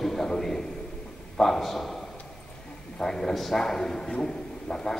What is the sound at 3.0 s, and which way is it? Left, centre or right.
A man's voice, centre.